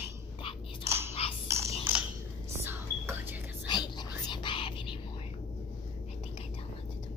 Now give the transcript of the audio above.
That is our last game. So go check us out. Wait, let me see if I have any more. I think I downloaded them.